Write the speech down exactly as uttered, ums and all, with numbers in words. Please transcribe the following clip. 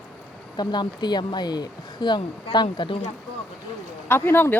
กำลังเตรียมไอ้เครื่องตั้งกระด้ง เอาพี่น้องเดี๋ยว